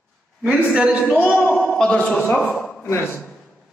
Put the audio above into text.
Means there is no other source of energy.